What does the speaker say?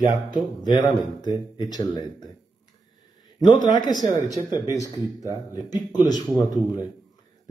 Piatto veramente eccellente. Inoltre, anche se la ricetta è ben scritta, le piccole sfumature,